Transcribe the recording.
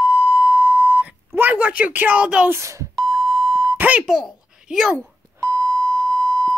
Why would you kill those people? You.